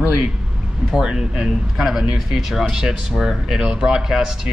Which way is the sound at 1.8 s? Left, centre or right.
Centre.